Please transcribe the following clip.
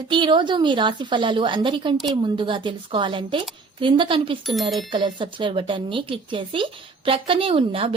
ప్రతిరోజు మీ రాశి ఫలాలు అందరికంటే ముందుగా తెలుసుకోవాలంటే క్రింద కనిపిస్తున్న red colour subscribe button ని క్లిక్ చేసి ప్రక్కనే ఉన్న.